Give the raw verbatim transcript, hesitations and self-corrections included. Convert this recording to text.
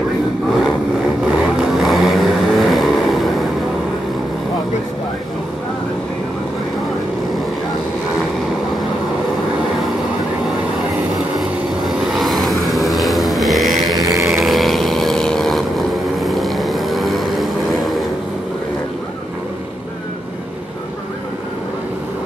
Oh, good stuff.